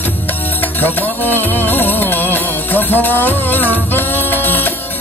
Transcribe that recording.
Kapalı kapılarda.